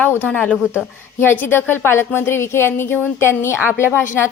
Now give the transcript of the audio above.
उधाण आलं होतं. ह्याची दखल पालकमंत्री विखे यांनी घेऊन त्यांनी आपल्या भाषणात.